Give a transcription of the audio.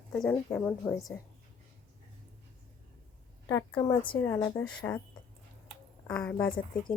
যেন কেমন হয়ে যায়। টাটকা মাছের আলাদা স্বাদ, আর বাজার থেকে।